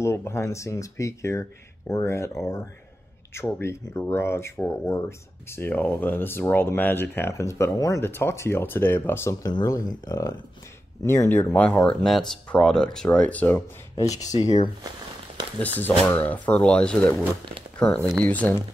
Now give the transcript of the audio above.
Little behind the scenes peek here. We're at our Chorbie garage, Fort Worth. You see all of this is where all the magic happens. But I wanted to talk to y'all today about something really near and dear to my heart, and that's products, right? So as you can see here, this is our fertilizer that we're currently using.